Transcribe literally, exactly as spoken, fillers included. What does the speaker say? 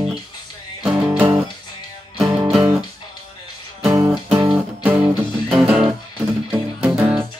(no speech)